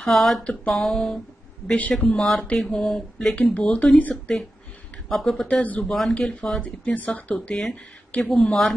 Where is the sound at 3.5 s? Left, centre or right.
Left.